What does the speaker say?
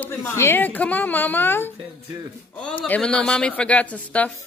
Yeah, come on, Mama. Even though Mommy forgot to stuff.